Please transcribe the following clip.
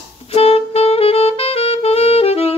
(no speech)